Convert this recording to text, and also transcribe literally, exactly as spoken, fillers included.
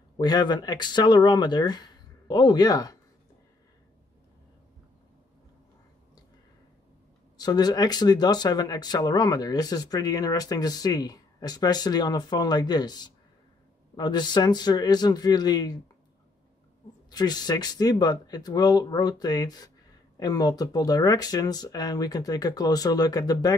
We have an accelerometer. Oh yeah. So this actually does have an accelerometer. This is pretty interesting to see, especially on a phone like this. Now this sensor isn't really three sixty, but it will rotate in multiple directions, and we can take a closer look at the back.